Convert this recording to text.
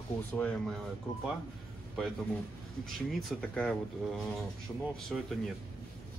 Усваиваемая крупа, поэтому пшеница такая вот, пшено, все это нет.